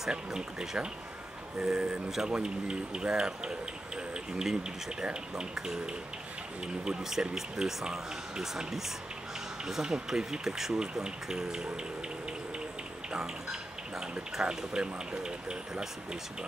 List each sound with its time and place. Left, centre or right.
0.1 s speech: centre
13.1 s speech: centre